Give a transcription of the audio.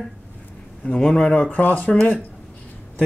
And the one right across from it.